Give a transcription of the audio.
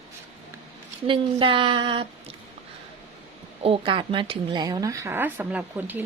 หนึ่งดาบ โอกาสมาถึงแล้วนะคะสำหรับคนที่